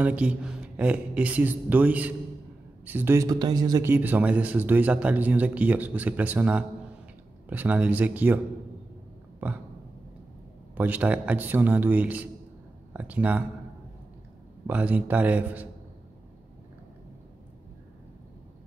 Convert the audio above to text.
Aqui é esses dois botõezinhos aqui, pessoal, mas esses dois atalhozinhos aqui, ó. Se você pressionar neles aqui, ó, opa, pode estar adicionando eles aqui na barrazinha de tarefas.